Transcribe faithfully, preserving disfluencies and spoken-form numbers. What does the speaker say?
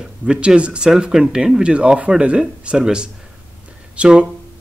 which is self-contained, which is offered as a service. So